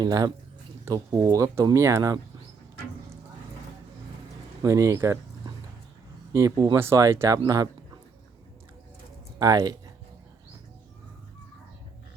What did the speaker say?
นี่แหละครับ ตัวผู้กับตัวเมียนะครับ มื้อนี้ก็ มีผู้มาซอยจับนะครับ อ้าย